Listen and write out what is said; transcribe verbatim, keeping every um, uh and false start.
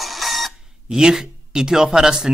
ይህ ኢትዮ ፈርስት።